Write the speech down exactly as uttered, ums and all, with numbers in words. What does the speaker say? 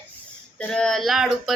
तर लाडू पण.